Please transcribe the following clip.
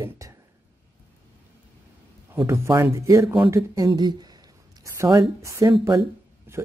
How to find the air content in the soil sample? So